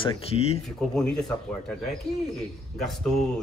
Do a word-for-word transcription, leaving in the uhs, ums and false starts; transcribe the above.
Isso aqui. Ficou bonita essa porta. Agora é que gastou.